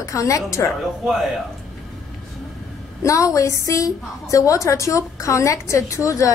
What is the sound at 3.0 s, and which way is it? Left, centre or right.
A woman's voice, left.